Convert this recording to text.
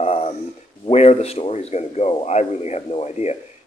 Where the story is going to go, I really have no idea.